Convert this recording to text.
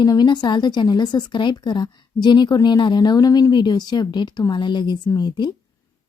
नवीन असाल तर चॅनलला सबस्क्राईब करा, जेणेकरून येणाऱ्या नवनवीन व्हिडिओजचे अपडेट तुम्हाला लगेच मिळतील.